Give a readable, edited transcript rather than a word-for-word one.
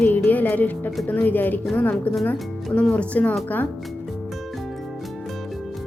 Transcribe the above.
Video എല്ലാവരും ഇഷ്ടപ്പെട്ടെന്ന് വിചാരിക്കുന്നു. നമുക്കിതൊന്ന് മുറിച്ച് നോക്കാം.